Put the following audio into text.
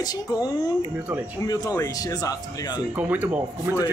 Com o Milton Leite. O Milton Leite, exato, obrigado. Sim, ficou muito bom, ficou muito.